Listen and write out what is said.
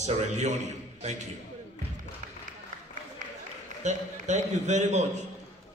Sierra Leonean. Thank you. Thank you very much.